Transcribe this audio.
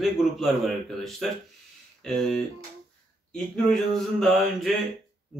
Gruplar var arkadaşlar. İlknur hocanızın daha önce